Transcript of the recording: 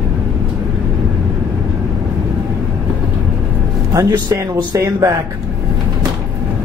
Understand, we'll stay in the back.